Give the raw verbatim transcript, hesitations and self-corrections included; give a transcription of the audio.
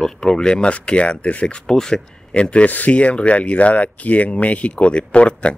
Los problemas que antes expuse. Entonces sí, en realidad aquí en México deportan.